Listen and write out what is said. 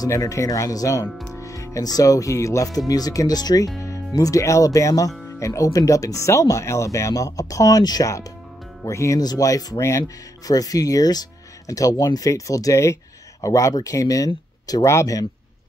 An entertainer on his own. And so he left the music industry, moved to Alabama, and opened up in Selma, Alabama, a pawn shop where he and his wife ran for a few years until one fateful day, a robber came in to rob him.